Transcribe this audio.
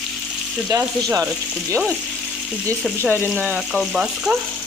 Сюда зажарочку делать. Здесь обжаренная колбаска.